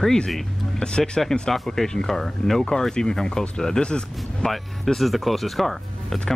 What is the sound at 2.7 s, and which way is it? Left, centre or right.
Speech, left.